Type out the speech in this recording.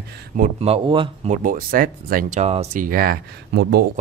Một mẫu, một bộ set dành cho xì gà, một bộ.